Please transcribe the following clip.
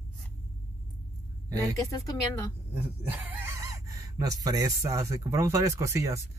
¿El que estás comiendo? Unas fresas, compramos varias cosillas.